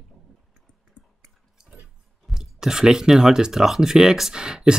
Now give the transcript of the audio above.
Der Flächeninhalt des Trachtenvierecks ist